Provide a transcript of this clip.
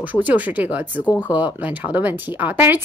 术就是这个子宫和卵巢的问题啊，但是。